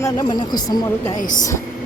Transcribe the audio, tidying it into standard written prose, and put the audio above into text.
Na naman ako sa mall, guys.